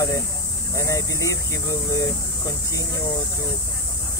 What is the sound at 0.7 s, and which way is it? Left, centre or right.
Speech, left.